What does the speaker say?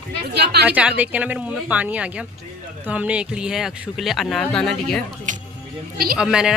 अचार देख के ना मेरे मुंह में पानी आ गया। तो हमने एक ली है अक्षु के लिए अनारदाना लिया है और मैंने।